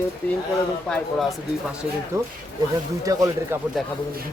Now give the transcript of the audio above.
Print করা এবং পায়ে করা আছে দুই পাশে কিন্তু। এখানে দুইটা কোয়ালিটির কাপড় দেখাবো কিন্তু।